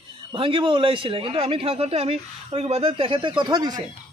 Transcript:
ভাঙিব ওলাইছিলে, কিন্তু আমি থাকোঁতে আমি বাদে তেখেতে কথা দিছে।